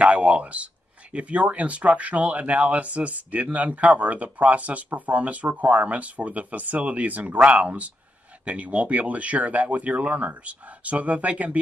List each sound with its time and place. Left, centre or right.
0.0 s speech: right